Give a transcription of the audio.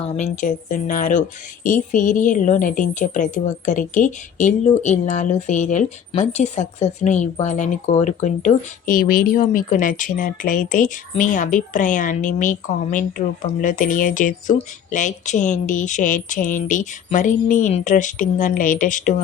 Comment చేస్తున్నారు. ఈ సీరియల్లో నటించే ప్రతి ఒక్కరికి ఇల్లు ఇల్లాలు సీరియల్ మంచి సక్సెస్ను ఇవ్వాలని కోరుకుంటూ, ఈ వీడియో మీకు నచ్చినట్లయితే మీ అభిప్రాయాన్ని మీ కామెంట్ రూపంలో తెలియజేస్తూ లైక్ చేయండి, షేర్ చేయండి. మరిన్ని interesting and latest.